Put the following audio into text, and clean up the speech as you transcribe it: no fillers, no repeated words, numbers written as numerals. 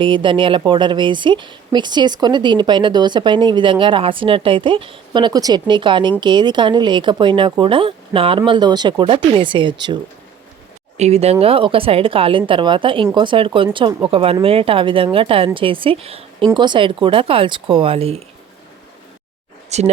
ధనియాల పౌడర్ వేసి మిక్స్ చేసుకొని దీనిపైన దోశ పైన ఈ విధంగా రాసినట్టయితే మనకు చట్నీ కానీ ఇంకేది కానీ లేకపోయినా కూడా నార్మల్ దోశ కూడా తినేసేయచ్చు. ఈ విధంగా ఒక సైడ్ కాలిన తర్వాత ఇంకో సైడ్ కొంచెం ఒక 1 మినిట్ ఆ విధంగా టర్న్ చేసి ఇంకో సైడ్ కూడా కాల్చుకోవాలి. చిన్న.